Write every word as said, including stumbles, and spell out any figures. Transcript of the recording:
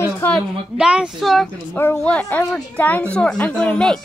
Called dinosaur or whatever dinosaur I'm going to make.